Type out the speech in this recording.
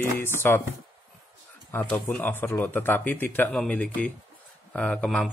short ataupun overload, tetapi tidak memiliki kemampuan.